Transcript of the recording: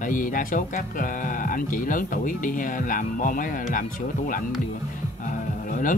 Tại vì đa số các anh chị lớn tuổi đi làm bom ấy, làm sửa tủ lạnh đều loại lớn.